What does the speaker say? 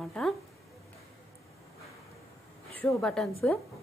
Show buttons.